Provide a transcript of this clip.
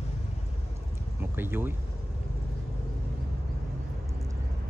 Một cây duối.